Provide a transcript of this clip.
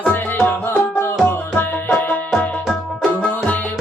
অন্তরে। নুরি।